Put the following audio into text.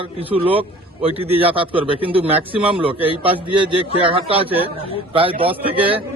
কিছু লোক ওইটি দিয়ে যাতায়াত করবে, কিন্তু ম্যাক্সিমাম লোক এই পাশ দিয়ে যে খেয়াঘাটটা আছে প্রায় 10 থেকে